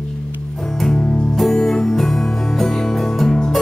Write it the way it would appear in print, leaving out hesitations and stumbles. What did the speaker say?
(no speech)